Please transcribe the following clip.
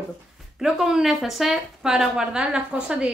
Creo que es un neceser para guardar las cosas de